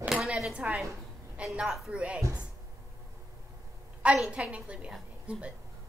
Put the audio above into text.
One at a time and not through eggs. I mean, technically we have eggs, but.